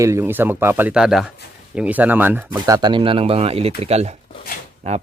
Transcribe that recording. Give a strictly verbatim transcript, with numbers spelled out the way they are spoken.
Yung isa magpapalitada, yung isa naman magtatanim na ng mga electrical. Na.